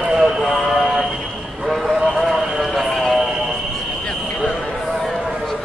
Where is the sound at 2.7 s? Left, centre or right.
Centre.